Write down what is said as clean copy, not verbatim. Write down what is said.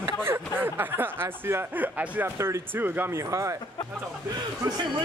I see that 32. It got me hot. That's a